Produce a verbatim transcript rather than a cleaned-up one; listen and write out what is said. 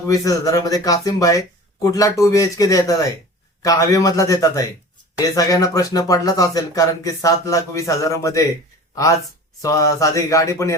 वीस हजारामध्ये कासिम भाई कुठला to be H के देतात आहे का हवेमधला देतात आहे, हे सगळ्यांना प्रश्न पडलाच असेल, कारण की सात लाख वीस हजारामध्ये आज स्व- साधी गाडी पण.